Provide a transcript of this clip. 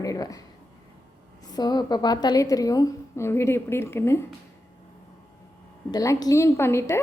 பண்ணிடுவேன். ஸோ இப்போ பார்த்தாலே தெரியும் என் வீடு எப்படி இருக்குன்னு. இதெல்லாம் க்ளீன் பண்ணிவிட்டு.